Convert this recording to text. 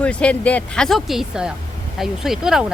셋, 넷, 다섯 개 있어요. 자, 요 속에 또 나오나.